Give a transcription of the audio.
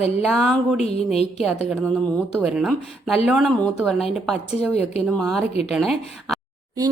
അതെല്ലാം കൂടി ഈ നെയ്ക്കകത്ത് കിടന്നൊന്ന് മൂത്ത് വരണം. നല്ലോണം മൂത്ത് വരണം. അതിന്റെ പച്ച ചുവയൊക്കെ ഒന്ന് മാറി കിട്ടണേ.